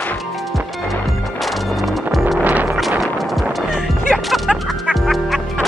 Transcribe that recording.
Yeah.